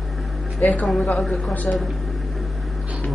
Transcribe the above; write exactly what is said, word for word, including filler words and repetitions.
Yeah, come on, we got a good crossover.